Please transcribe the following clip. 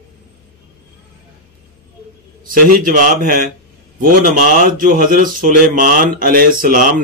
सही जवाब है वो नमाज जो हज़रत सुलेमान अलैहिस्सलाम।